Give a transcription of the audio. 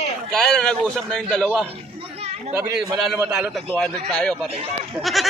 Kaya lang nag-usap na yung dalawa. Sabi niya, manalo matalo, tag 200 tayo, patay tayo.